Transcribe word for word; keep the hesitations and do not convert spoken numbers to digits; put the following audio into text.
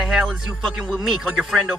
The hell is you fucking with me? Call your friend.